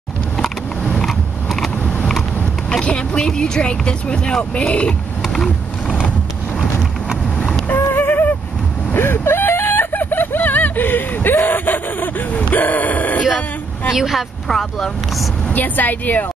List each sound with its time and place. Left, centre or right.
1.0 s biting: centre
1.8 s mechanisms: left
2.7 s speech: centre
5.3 s vehicle: centre
7.2 s vehicle: centre
7.8 s a sound: left
8.9 s a sound: left
13.9 s a woman's voice: centre
14.5 s speech: centre
15.5 s speech: left